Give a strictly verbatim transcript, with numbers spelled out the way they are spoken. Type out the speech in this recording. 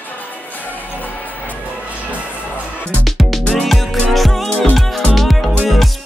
But you control my heart with.